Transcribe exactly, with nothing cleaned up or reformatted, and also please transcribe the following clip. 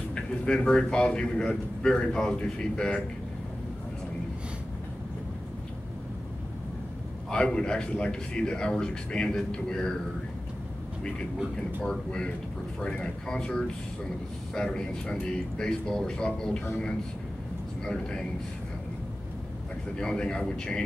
It's been very positive. We've had very positive feedback. Um, I would actually like to see the hours expanded to where we could work in the park with, for the Friday night concerts, some of the Saturday and Sunday baseball or softball tournaments, some other things. Um, Like I said, the only thing I would change